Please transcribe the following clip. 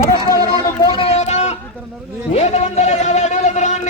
11వ round 3750 అడుగుల దూరాన్ని.